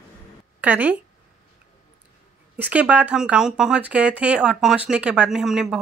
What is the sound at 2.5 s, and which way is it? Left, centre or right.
Speech, centre.